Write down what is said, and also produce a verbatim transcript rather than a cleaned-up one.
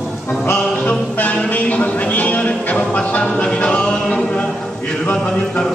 Con su permiso, señores, que va a pasar la milonga y el bandoneón.